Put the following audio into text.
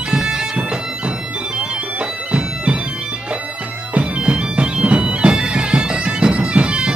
(no speech)